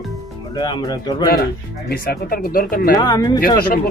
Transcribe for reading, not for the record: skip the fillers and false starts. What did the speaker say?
ওটা আমরা দরবার না না, মিছা কথার দরকার নাই। না, আমি মিছা কথা। যেহেতু সম্পর্ক।